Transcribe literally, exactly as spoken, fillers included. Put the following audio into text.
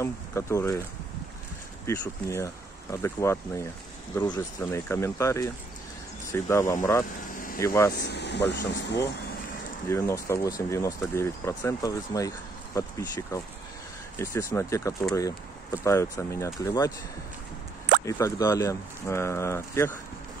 Которые пишут мне адекватные, дружественные комментарии. Всегда вам рад. И вас большинство, девяносто восемь — девяносто девять процентов из моих подписчиков. Естественно, те, которые пытаются меня клевать и так далее, э, тех